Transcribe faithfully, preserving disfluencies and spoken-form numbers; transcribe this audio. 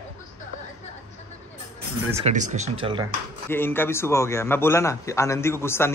Dress का discussion चल रहा है। ये इनका भी सुबह हो गया। मैं बोला ना कि आनंदी को गुस्सा नहीं।